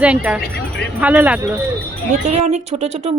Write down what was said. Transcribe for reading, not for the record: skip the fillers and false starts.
ডিজাইনটা ভালো লাগলো। ভেতরে অনেক ছোট ছোট।